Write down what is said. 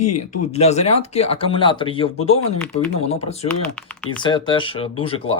Тут для зарядки акумулятор є вбудований, відповідно, воно працює, і це теж дуже класно.